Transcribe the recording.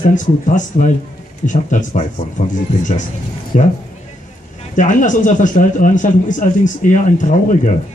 Ganz gut passt, weil ich habe da zwei von diesen Pinchers. Ja? Der Anlass unserer Veranstaltung ist allerdings eher ein trauriger.